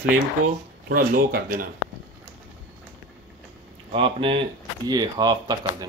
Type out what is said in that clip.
Flame को थोड़ा लो कर देना आपने, ये हाफ तक कर देना।